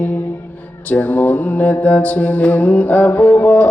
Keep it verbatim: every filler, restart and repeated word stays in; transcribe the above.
যেমন নেতা ছিলেন আবু।